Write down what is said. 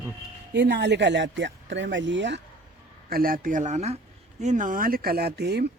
ഈ 4 കലാത്തിയ, ഇത്രയും വലിയ കലാത്തികളാണ്. ഈ 4 കലാത്തിയയും.